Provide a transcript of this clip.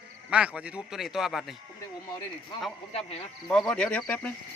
มาขอสิทุบตัวนี้ตัวบัดนี่ ผมได้อมเอาได้นี่มาผมจำให้มา บ่เดี๋ยวแป๊บนึง